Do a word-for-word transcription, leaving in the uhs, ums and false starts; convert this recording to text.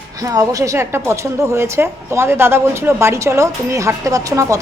হ্যাঁ, অবশেষে একটা পছন্দ হয়েছে। তোমাদের দাদা বলছিল বাড়ি চলো, তুমি হাঁটতে পারছো না, কথা।